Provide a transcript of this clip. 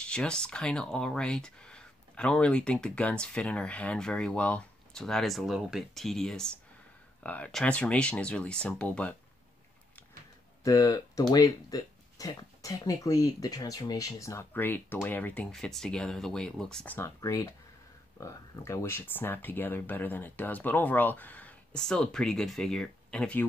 Just kind of alright. I don't really think the guns fit in her hand very well, so that is a little bit tedious. Transformation is really simple, but the way that technically the transformation is not great. The way everything fits together, the way it looks, it's not great. Like I wish it snapped together better than it does, but overall, it's still a pretty good figure. And if you